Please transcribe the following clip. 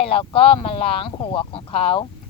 เราก็มาล้างหัวของเขา